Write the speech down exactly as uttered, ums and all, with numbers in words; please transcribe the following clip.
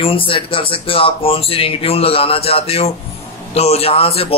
Tune set कर सकते हो, आप कौन सी रिंग ट्यून लगाना चाहते हो। तो जहां से।